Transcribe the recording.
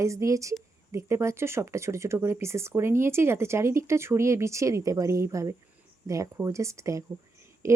দিয়েছি, দেখতে পাচ্ছ সবটা ছোটো ছোটো করে পিসেস করে নিয়েছি যাতে চারিদিকটা ছড়িয়ে বিছিয়ে দিতে পারি এইভাবে। দেখো, জাস্ট দেখো।